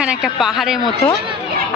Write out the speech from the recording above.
এখানে একটা পাহাড়ের মতো।